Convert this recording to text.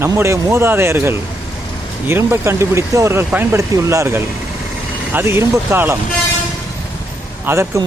நம்முடைய மூதாதையர்கள் இரும்பை கண்டுபிடித்து அவர்கள் பயன்படுத்தியுள்ளார்கள். அது இரும்பு காலம். அதற்கு.